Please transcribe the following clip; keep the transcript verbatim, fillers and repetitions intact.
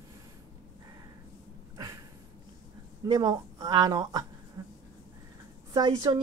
でも、あの、最初に。